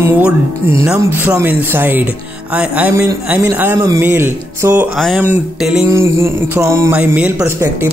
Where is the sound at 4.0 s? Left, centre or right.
Right.